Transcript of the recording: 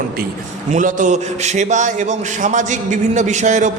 মূলত সেবা এবং সামাজিক বিভিন্ন বিষয়ের।